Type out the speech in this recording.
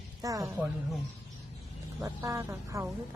จ้า พอรุ่นเฮา วัดป่ากับเขาคือ